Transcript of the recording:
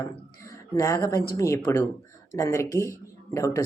నాగపంచమి ఎప్పుడు? అందరికీ డౌట్.